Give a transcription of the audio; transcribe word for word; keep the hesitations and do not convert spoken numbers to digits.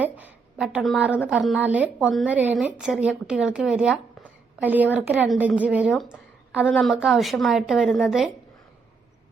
Button മാറെന്ന് പറഞ്ഞാൽ ഒന്നരയാണ് ചെറിയ കുട്ടികൾക്ക് വരിക, വലിയവർക്ക് രണ്ടിഞ്ച് വരും. അത് നമുക്ക് ആവശ്യമായിട്ട് വരുന്നത്.